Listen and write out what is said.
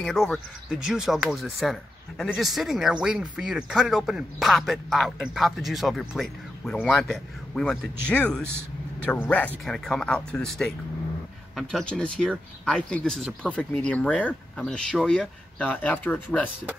It over, the juice all goes to the center. And they're just sitting there waiting for you to cut it open and pop it out and pop the juice off your plate. We don't want that. We want the juice to rest, kind of come out through the steak. I'm touching this here. I think this is a perfect medium rare. I'm going to show you after it's rested.